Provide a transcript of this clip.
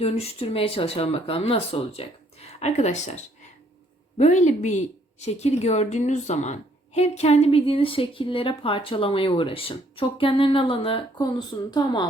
Dönüştürmeye çalışalım bakalım nasıl olacak. Arkadaşlar, böyle bir şekil gördüğünüz zaman hep kendi bildiğiniz şekillere parçalamaya uğraşın. Çokgenlerin alanı konusunun tamamı.